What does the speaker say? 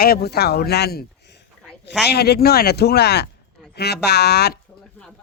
ให้ผู้เฒ่านั่น ขายให้เด็กน้อยน่ะถุงละ 5 บาท ถุงละ 5 บ